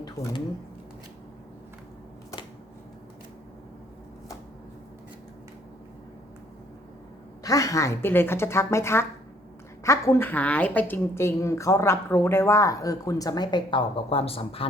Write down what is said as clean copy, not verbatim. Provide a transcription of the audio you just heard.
ถุน ถ้าหายไปเลยเขาจะทักไหมทัก ถ้าคุณหายไปจริง ๆ เขารับรู้ได้ว่า เออคุณจะไม่ไปต่อกับความสัมพันธ์